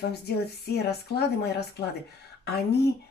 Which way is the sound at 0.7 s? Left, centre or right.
Left.